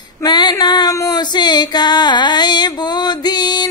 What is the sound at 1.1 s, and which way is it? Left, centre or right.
Music, left.